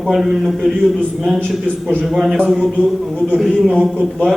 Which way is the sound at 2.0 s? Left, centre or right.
Centre.